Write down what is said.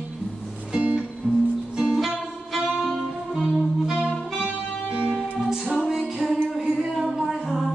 Tell me, can you hear my heart?